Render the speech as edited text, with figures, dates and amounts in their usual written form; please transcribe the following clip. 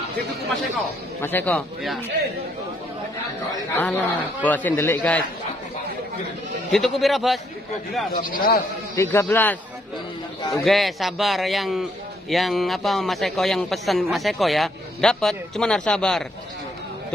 Itu Mas Eko. Mas Eko. Ya. Alah, bosin delik, guys. Dituku pira, Bos? 13. Oke, sabar yang apa Mas Eko yang pesan Mas Eko ya. Dapat, cuman harus sabar.